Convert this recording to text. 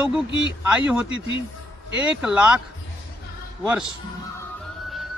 लोगों की आयु होती थी 1 लाख वर्ष।